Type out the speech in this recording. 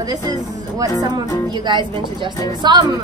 This is what some of you guys been suggesting. Some